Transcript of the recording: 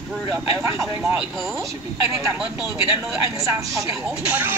Anh phá hỏng mọi thứ. Anh hãy cảm ơn tôi vì đã lôi anh ra khỏi cái hố phân.